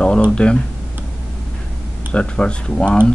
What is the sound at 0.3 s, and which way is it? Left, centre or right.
Speech, centre.